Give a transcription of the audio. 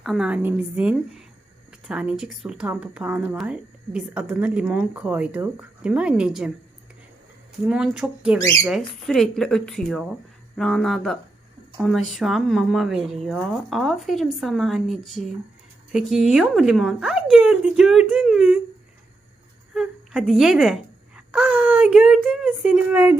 Anneannemizin bir tanecik sultan papağanı var. Biz adını Limon koyduk. Değil mi anneciğim? Limon çok geveze. Sürekli ötüyor. Rana da ona şu an mama veriyor. Aferin sana anneciğim. Peki yiyor mu Limon? Aa, geldi, gördün mü? Hadi ye de. Aa, gördün mü senin verdiğin